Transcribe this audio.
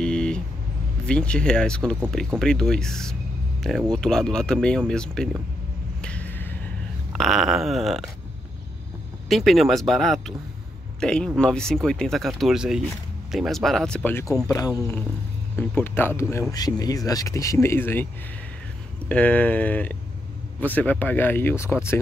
R$ 120 quando eu comprei. Comprei dois. O outro lado lá também é o mesmo pneu. Ah, tem pneu mais barato? Tem, um 9580 14 aí. Tem mais barato, você pode comprar um importado, né? Um chinês, acho que tem chinês aí. Você vai pagar aí uns 400.